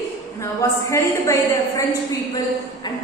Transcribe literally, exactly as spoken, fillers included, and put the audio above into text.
uh, was held by the French people and.